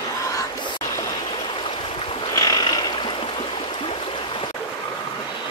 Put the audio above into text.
(no speech)